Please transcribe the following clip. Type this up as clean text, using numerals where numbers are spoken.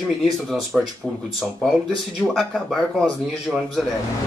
Administra o transporte público de São Paulo decidiu acabar com as linhas de ônibus elétricos.